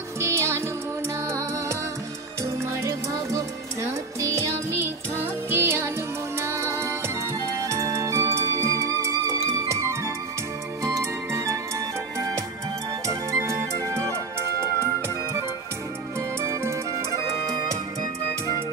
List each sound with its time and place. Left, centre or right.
0.2 s music: right
2.6 s music: right
13.0 s music: right
16.3 s music: right